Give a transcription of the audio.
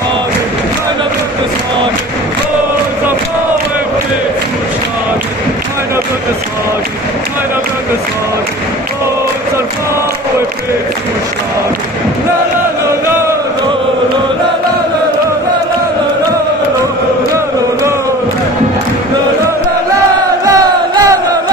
Keiner wird es wagen, unser VfB zu schlagen. Keiner wird es wagen, keiner wird es wagen, unseren VfB zu schlagen. La la la la la la la la la la la la la la la la la la la.